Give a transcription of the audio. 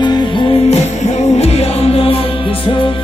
We make it home, we all know this hope.